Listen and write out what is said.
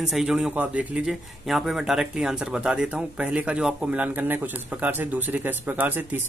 सही जोड़ियों को आप देख लीजिए। यहाँ पे मैं डायरेक्टली आंसर बता देता हूँ। पहले का जो आपको मिलान करना है कुछ इस प्रकार से, दूसरे का इस प्रकार से, तीसरे।